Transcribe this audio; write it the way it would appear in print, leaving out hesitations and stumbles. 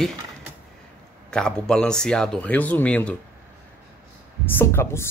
Cabo balanceado, resumindo, são cabos.